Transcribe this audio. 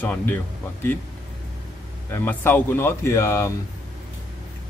Tròn đều và kín. Mặt sau của nó thì.